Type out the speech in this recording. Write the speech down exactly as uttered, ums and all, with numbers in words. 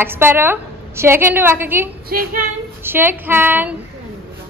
Sparrow, shake hand do Akaki. Shake hand. Shake hand.